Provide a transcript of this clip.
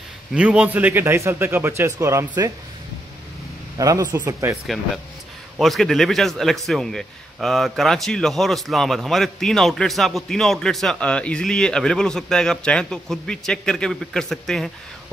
New born से लेकर 2.5 साल तक का बच्चा इसको आराम से सो सकता है इसके अंदर। और इसके डिलीवरी चार्ज अलग से होंगे। कराची, लाहौर और इस्लामाबाद हमारे 3 आउटलेट्स हैं, आपको तीनों आउटलेट्स इजीली ये अवेलेबल हो सकता है। अगर आप चाहें तो खुद भी चेक करके भी पिक कर सकते हैं।